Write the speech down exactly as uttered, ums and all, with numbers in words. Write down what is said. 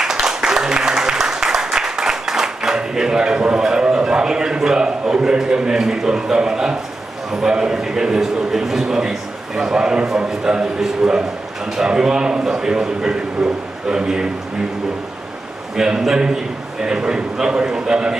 నాకు టికెట్ రాకపోవడం, ఆ తర్వాత పార్లమెంట్ కూడా అవుట్ రైట్గా నేను మీతో ఉంటామన్నా, నువ్వు పార్లమెంట్ టికెట్ తెచ్చుకో, గెలిపించుకొని నేను పార్లమెంట్ పంపిస్తానని చెప్పేసి కూడా అంత అభిమానం, అంత ప్రేమ చూపెట్టిండ్రు. మీ మీకు మీ అందరికీ నేను ఎప్పటికీ రుణపడి ఉంటానని.